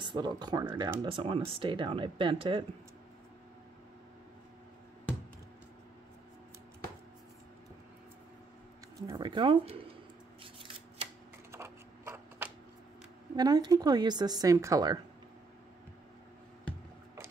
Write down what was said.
This little corner down doesn't want to stay down. I bent it. There we go. And I think we'll use this same color.